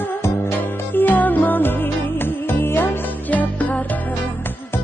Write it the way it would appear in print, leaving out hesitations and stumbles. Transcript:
Yang menghias Jakarta.